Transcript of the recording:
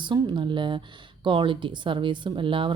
നല്ല ക്വാളിറ്റി സർവീസും എല്ലാവർക്കും.